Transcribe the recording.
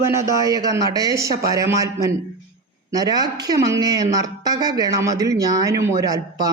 ജീവനദായക നടേശ പരമാത്മൻ നരാഖ്യമങ്ങേ നർത്തക ഗണമതിൽ ഞാനുമൊരൽപാംശം.